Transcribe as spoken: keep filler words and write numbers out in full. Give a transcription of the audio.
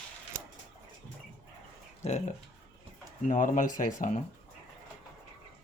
Normal സൈസാണ്.